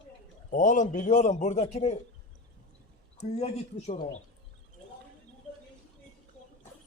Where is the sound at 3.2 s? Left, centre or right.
Left.